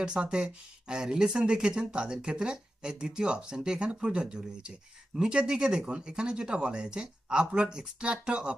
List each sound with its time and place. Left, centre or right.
0.0 s speech: right